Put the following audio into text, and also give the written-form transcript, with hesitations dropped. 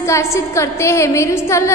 आकर्षित करते हैं। मरुस्थल।